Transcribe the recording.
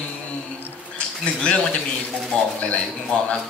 หนึ่งเรื่องมันจะมีมุมมองหลาย ๆ มุมมองนะ